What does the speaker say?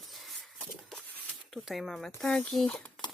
Tutaj mamy tagi.